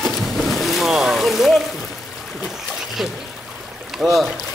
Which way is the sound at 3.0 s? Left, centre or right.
Centre.